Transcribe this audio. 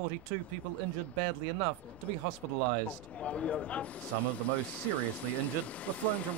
42 people injured badly enough to be hospitalised. Some of the most seriously injured were flown to